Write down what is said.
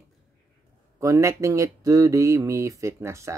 Connecting it to the Mi Fitness app.